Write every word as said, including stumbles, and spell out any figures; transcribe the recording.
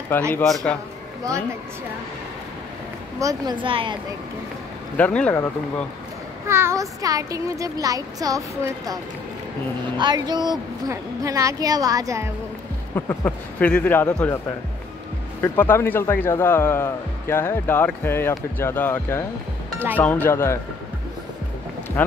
पहली बार का? बहुत अच्छा, बहुत मज़ा आया देख के। डर नहीं लगा था तुमको? हाँ, वो स्टार्टिंग में जब लाइट्स ऑफ हुए तब, और जो भना के आवाज़ आया वो। फिर धीरे धीरे आदत हो जाता है, फिर पता भी नहीं चलता कि ज़्यादा क्या है, डार्क है या फिर ज़्यादा क्या है, साउंड ज़्यादा है। है।